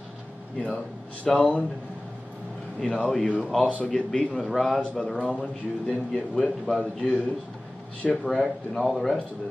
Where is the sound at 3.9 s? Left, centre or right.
Centre.